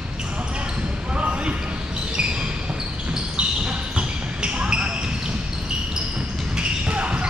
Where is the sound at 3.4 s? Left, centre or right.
Right.